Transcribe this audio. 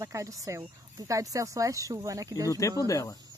Cai do céu. O que cai do céu só é chuva, né? Que Deus E no tempo manda. Dela.